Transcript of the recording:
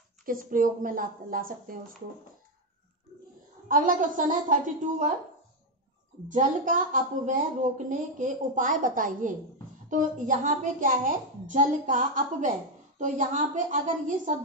किस प्रयोग में ला सकते हैं उसको। अगला क्वेश्चन है 32 जल का अपव्यय रोकने के उपाय बताइए। तो यहाँ पे क्या है, जल का अपव्यय। तो यहाँ पे अगर ये सब